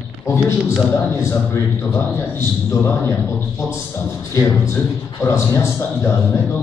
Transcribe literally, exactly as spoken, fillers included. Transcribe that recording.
Powierzył zadanie zaprojektowania i zbudowania od podstaw twierdzy oraz miasta idealnego.